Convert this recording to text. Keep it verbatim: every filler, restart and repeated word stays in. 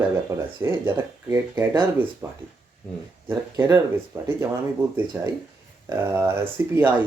ব্যাপার আছে, যারা cadre base party, যারা cadre base party, যেমন আমি বলতে চাই সিপিআই।